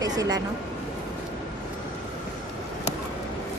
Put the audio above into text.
Sila, no?